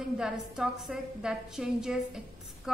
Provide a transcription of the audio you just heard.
That is toxic, that changes its